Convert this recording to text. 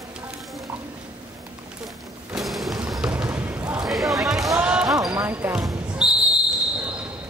Oh my God.